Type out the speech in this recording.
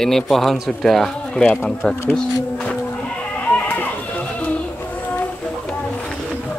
Ini pohon sudah kelihatan bagus.